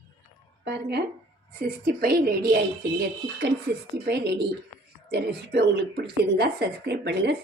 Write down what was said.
பாருங்கள், 65 ரெடி ஆயிடுச்சுங்க. Chicken 65 ready. இந்த ரெசிபி உங்களுக்கு பிடிச்சிருந்தா சப்ஸ்கிரைப் பண்ணுங்கள்.